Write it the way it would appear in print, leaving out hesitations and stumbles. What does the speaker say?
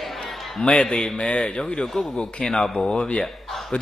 မဲ့သေးမဲ့။ ယောဂီတို့ ကိုယ့်ကိုယ်ကိုခင်တာပေါ့ဗျ။